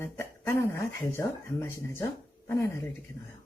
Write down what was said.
바나나 달죠? 단맛이 나죠? 바나나를 이렇게 넣어요.